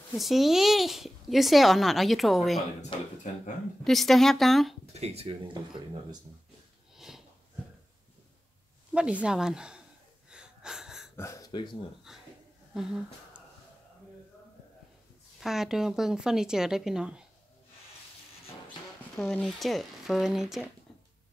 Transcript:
You see, you sell or not, or you throw away? I can't even sell it for £10. Do you still have now? Speak to you in English, but you're not listening. What is that one? It's big, isn't it? พาดูเบิ่งเฟอร์นิเจอร์ได้พี่น้องเฟอร์นิเจอร์เฟอร์นิเจอร์